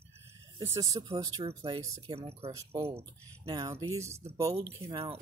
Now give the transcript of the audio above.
This is supposed to replace the Camel Crush Bold. Now, the Bold came out